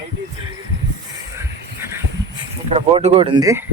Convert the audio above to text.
ఇక్కడ బోర్డు కూడా ఉంది.